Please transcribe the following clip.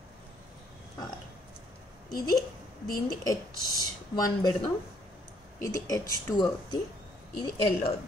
Are. ఇది దీనిది H1 పెడదాం, ఇది H2 అవుద్ది, ఇది ఎల్ అవుద్ది.